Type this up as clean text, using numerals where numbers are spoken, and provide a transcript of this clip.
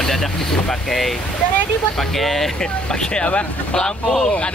Mendadak disuruh pakai apa? Pelampung.